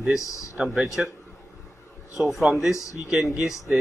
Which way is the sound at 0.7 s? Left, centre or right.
Centre.